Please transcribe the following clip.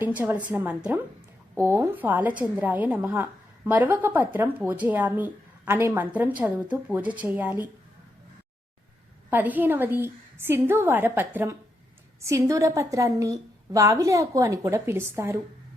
పఠించవలసిన మంత్రం ఓం ఫాలచంద్రాయ నమః మరొక పత్రం పూజయామి అనే మంత్రం చదువుతూ పూజ చేయాలి. 15వది సింధూవార పత్రం. సింధూర పత్రాన్ని వావిలాకు అని కూడా పిలుస్తారు.